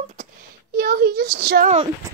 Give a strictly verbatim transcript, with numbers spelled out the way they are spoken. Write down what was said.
Yo, he just jumped.